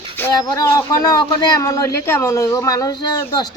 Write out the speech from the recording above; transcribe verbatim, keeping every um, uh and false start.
এরপরে ওখানে ওখানে এমন হইলে কেমন হইব? মানুষ দশটা।